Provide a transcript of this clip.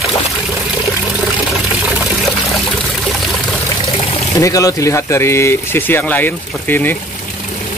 Ini kalau dilihat dari sisi yang lain seperti ini.